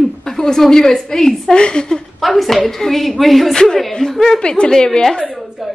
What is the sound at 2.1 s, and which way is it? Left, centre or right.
A woman's voice, centre.